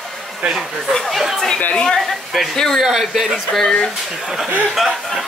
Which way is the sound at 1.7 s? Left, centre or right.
Centre.